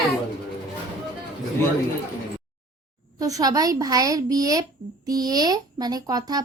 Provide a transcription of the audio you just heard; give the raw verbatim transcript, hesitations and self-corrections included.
তো সবাই ভাইয়ের বিয়ে দিয়ে মানে কথা।